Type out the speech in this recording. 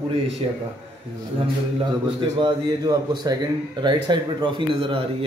पूरे एशिया का, अल्हम्दुलिल्लाह। उसके बाद ये जो आपको second right side पे ट्रॉफी नज़र आ रही है।